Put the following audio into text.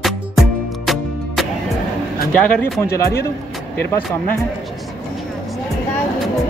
क्या कर रही है? फ़ोन चला रही है तू? तेरे पास काम ना है?